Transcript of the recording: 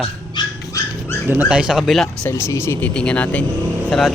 Doon na tayo sa kabila, sa LCC, titingnan natin. Sarado.